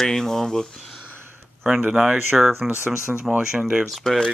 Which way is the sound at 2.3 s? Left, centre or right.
Centre.